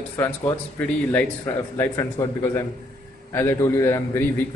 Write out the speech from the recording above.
Front squats, pretty light front squat because as I told you that I'm very weak.